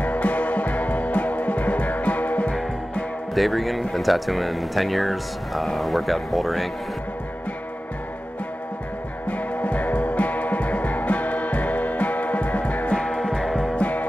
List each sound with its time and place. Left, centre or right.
0.0 s music: left
3.3 s speech: centre
9.3 s music: left
12.9 s music: centre
13.7 s music: left